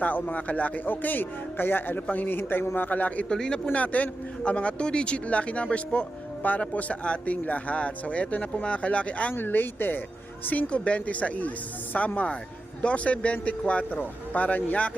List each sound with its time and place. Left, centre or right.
0.0 s speech: left
3.2 s speech: centre
3.7 s speech: left
9.3 s speech: left